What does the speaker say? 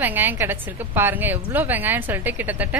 வெங்காயம் கிடைச்சிருக்கு பாருங்க. எவ்வளோ வெங்காயம்னு சொல்லிட்டு கிட்டத்தட்ட.